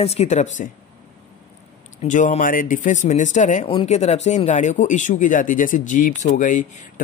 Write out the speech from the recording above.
की तरफ से, जो हमारे डिफेंस मिनिस्टर हैं उनके तरफ से इन गाड़ियों को इशू की जाती है। जैसे जीप्स हो गई,